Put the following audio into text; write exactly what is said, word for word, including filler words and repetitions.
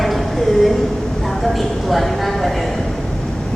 ที่พื้น แล้วก็บิดตัวให้มากกว่าเดิม